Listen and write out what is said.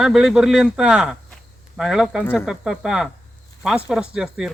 ಬೆಳೆ ಬರಲಿ ಅಂತ ನಾ ಹೇಳೋದು ಕಾನ್ಸೆಪ್ಟ್ ಅರ್ಥ ಆತಾ? ಫಾಸ್ಫರಸ್ ಜಾಸ್ತಿ.